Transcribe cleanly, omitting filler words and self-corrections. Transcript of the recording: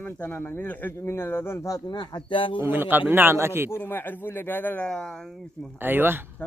تماما من الحج من الاذن فاطمة حتى ومن قبل. نعم أكيد. وما يعرفون الا بهذا اسمه. أيوه.